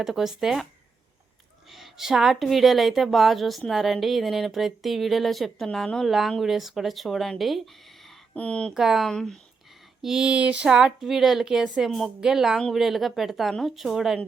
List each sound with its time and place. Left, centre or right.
0.0 s speech: centre
1.7 s speech: centre
6.4 s speech: centre
8.4 s speech: left
8.7 s a woman's voice: centre
9.0 s speech: centre
10.0 s a woman's voice: centre
10.3 s a sound: right
10.7 s a woman's voice: centre